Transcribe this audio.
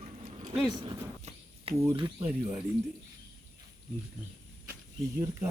Please. ഒരു പരിപാടി ഉണ്ട്. ഈ ഒരു.